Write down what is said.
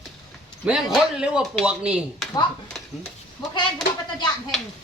แมงคนหรือว่าปวกนี่ บ่แค้นจะมาเป็นตะยานแห่ง